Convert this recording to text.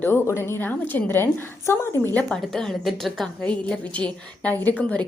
உடனே ராமச்சந்திரன் சமாதி மேல படுத்து அழுதுட்டு இருக்காங்க. இல்லை விஜய், நான் இருக்கும் வரைக்கும்.